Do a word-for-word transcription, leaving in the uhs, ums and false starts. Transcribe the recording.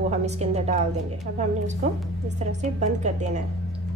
वो हम इसके अंदर डाल देंगे। अब हमने इसको इस तरह से बंद कर देना है।